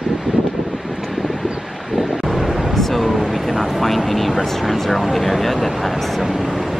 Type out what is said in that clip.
So we cannot find any restaurants around the area that has some